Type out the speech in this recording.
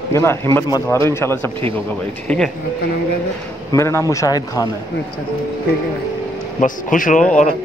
ठीक है ना, हिम्मत मत हारो, इंशाल्लाह सब ठीक होगा भाई, ठीक है। आपका नाम क्या है? मेरा नाम मुशाहिद खान है। अच्छा सर, ठीक है। बस खुश रहो और।